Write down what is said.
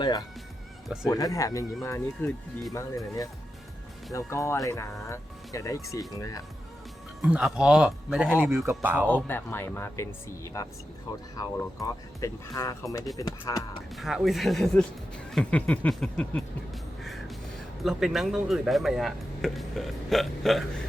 เลยอ่ะ ก็ซื้อ โหถ้าแถมอย่างนี้มานี่คือดีมากเลยนะเนี่ย แล้วก็อะไรนะ อยากได้อีกสีหนึงเลยอ่ะ อ่ะพอไม่ได้ให้รีวิวกระเป๋า เขาออกแบบใหม่มาเป็นสีแบบสีเทาๆ แล้วก็เป็นผ้าเขาไม่ได้เป็นผ้า ผ้าอุ้ย เราไปนั่งตรงอื่นได้ไหมอะ